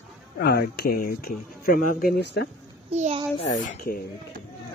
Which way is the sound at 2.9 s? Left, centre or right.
Right.